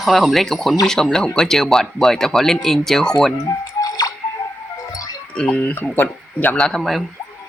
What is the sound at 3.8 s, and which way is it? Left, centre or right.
Music, left.